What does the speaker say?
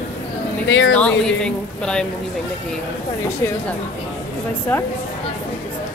They are not leaving, but I'm leaving Nikki. Funny shoe. Because I suck?